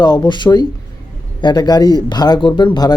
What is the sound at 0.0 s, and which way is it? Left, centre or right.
A man's voice, centre.